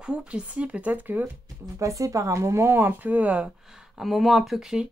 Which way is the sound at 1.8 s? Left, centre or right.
Right.